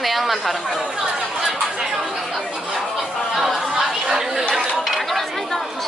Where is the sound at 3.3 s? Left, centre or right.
Centre.